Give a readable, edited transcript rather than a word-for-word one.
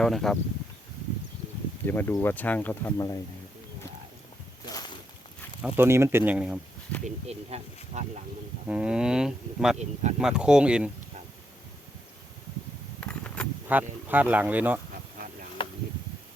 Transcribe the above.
นะครับ เดี๋ยวมาดูว่าช่างเขาทำอะไรนะครับ เอาตัวนี้มันเป็นอย่างไรครับ เป็นเอ็นถ้าพาดหลังมันครับ อืมมัด เอ็นพาด มัดโค้งเอ็น ครับ พาดหลังเลยเนาะ ครับพาดหลังมัน